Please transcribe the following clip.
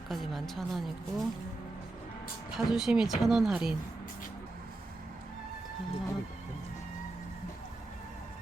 까지 11,000원이고 파주심이 1,000원 할인. 자.